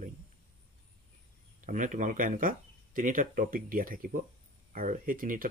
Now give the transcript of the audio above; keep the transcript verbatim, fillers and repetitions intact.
তাৰমানে তোমালোকৰ এনেকুৱা তিনিটা টপিক দিয়া থাকিব আৰু সেই তিনিটা।